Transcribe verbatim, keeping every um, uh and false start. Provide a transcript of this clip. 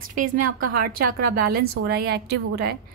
Next phase में आपका heart chakra balance हो रहा है या एक्टिव हो रहा है।